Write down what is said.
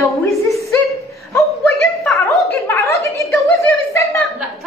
جوزي الست، هو ينفع راجل مع راجل يتجوزوا يا مس سلمى؟ لا.